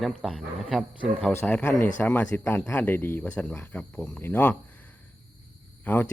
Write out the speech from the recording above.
น้ำตาลนะครับ ซึ่งข้าวสายพันธุ์นี้สามารถสิต้านทานได้ดีว่าซั่นว่าครับผมนี่เนาะ เอา